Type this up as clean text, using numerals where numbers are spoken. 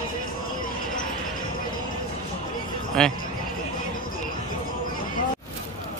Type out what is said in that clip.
Eh.